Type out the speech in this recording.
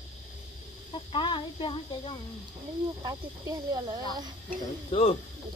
Tất cả ít bia hắn chạy trong. Lấy cá thịt tiền lừa lỡ.